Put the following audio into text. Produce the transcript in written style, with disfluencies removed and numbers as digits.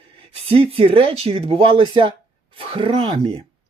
Всі ці речі відбувалися в храмі.